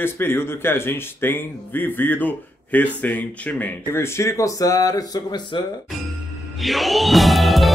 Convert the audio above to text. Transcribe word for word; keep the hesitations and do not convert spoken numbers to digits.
Esse período que a gente tem vivido recentemente. Investir e coçar, estou começando.